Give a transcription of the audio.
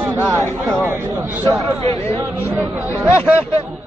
Yo creo que.